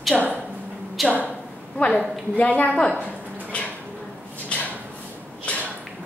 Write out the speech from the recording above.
Ch, ch. Không phải là nhẹ nhàng thôi.